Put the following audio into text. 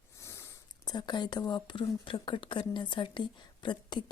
चा कायदा वापरून प्रकट करण्यासाठी प्रत्येक.